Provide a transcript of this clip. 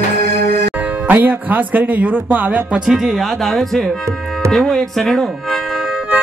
અહીંયા ખાસ કરીને યુરોપમાં આવ્યા પછી જે યાદ આવે છે એવો એક સનેડો.